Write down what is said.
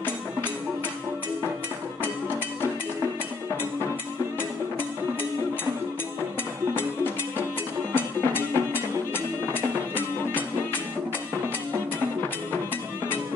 (no speech)